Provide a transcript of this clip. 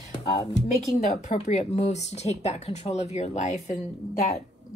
Making the appropriate moves to take back control of your life, and that